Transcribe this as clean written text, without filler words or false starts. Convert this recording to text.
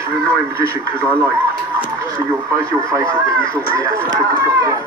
An annoying magician because I like to see both your faces when you thought the actual trick had gone wrong.